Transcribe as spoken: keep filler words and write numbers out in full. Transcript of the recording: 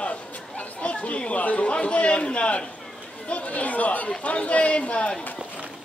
一チキンはさんぜんえんなり。一チキンはさんぜんえんなり。